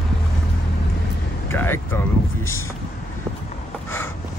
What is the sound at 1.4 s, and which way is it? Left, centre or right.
Speech, centre.